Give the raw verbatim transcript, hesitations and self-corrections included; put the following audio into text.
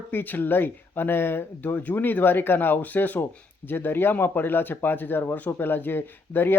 પીછ લઈ અને જૂની દ્વારિકાના અવશેષો જે દરિયામાં પડેલા છે, પાંચ હજાર વર્ષો પહેલાં જે દરિયા.